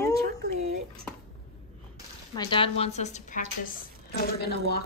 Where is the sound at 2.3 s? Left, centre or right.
Centre; by 4.3 s left.